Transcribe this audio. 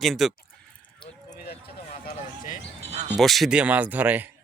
কিন্তু বড়শি দিয়ে মাছ ধরে।